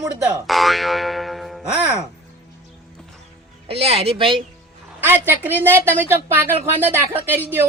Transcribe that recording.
મૂળતો. હા. એટલે હરીભાઈ, આ ચકરીને તમે ચોક પાગલખાને દાખલ કરી દો.